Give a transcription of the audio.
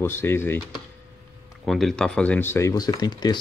Vocês aí. Quando ele tá fazendo isso aí, você tem que ter